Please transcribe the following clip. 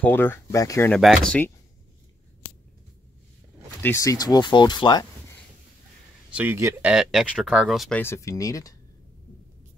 Holder back here in the back seat. These seats will fold flat, so you get extra cargo space if you need it.